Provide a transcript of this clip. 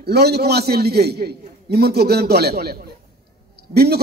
Loolu ñu commencé liggéey, ñu mën koo gën a dooleel. Bi ñu ko.